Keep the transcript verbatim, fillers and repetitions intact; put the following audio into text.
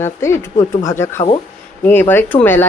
এটুকু একটু ভাজা খাবো। নিয়ে এবার একটু মেলা।